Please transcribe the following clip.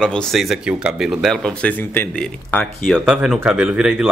Pra vocês aqui o cabelo dela, pra vocês entenderem. Aqui, ó, tá vendo o cabelo? Vira aí de